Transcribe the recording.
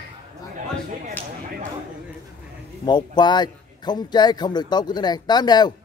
Một pha không chế không được tốt của Tuấn Đen, 8 đều.